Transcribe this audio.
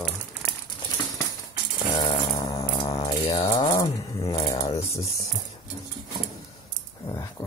Ja, naja, das ist... Ach Gott.